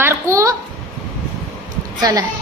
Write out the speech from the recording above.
बारकू, चला.